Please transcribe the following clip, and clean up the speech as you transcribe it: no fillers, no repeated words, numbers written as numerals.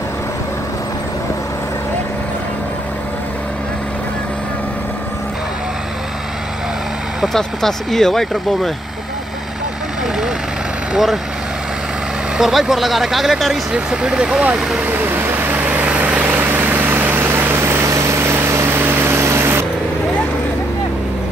50-50 ये है भाई टर्बो में, और 4x4 लगा रखा। अगले टायर की स्पीड देखो भाई।